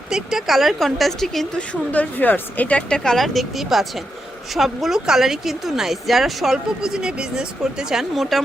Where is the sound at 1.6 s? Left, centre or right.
Left.